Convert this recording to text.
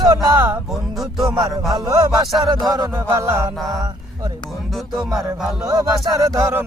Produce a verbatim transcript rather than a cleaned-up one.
না। বন্ধু তোমার ভালোবাসার ধরন ভালা না, ওরে বন্ধু তোমার ভালোবাসার ধরন।